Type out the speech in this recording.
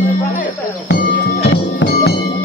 (no speech)